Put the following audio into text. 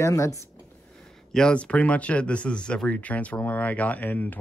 And that's pretty much it. This is every Transformer I got in